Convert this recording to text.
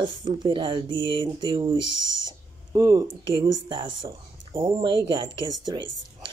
Súper ardiente, uy. Qué gustazo. Oh my God, qué estrés.